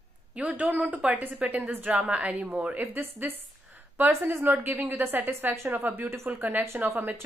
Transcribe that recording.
You don't want to participate in this drama anymore. If this person is not giving you the satisfaction of a beautiful connection, of a mature